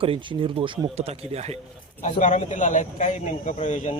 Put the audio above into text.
यांची निर्दोष मुक्तता केली आहे. आज बारामतीला आलायत, काय नेमकं प्रयोजन?